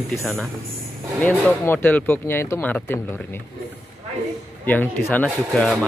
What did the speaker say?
Di sana. Ini untuk model boxnya itu Martin lur ini. Yang di sana juga.